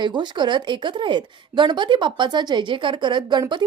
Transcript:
जयघोष करत एकत्र येत गणपती बाप्पाचा जय जयकार करत गणपती.